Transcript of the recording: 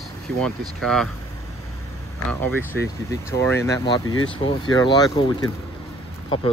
If you want this car, obviously if you're Victorian, that might be useful. If you're a local, we can pop a